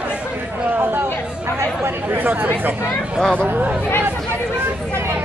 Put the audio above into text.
We talked to a couple. The world.